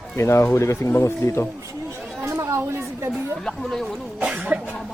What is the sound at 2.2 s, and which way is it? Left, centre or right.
Chatter, right.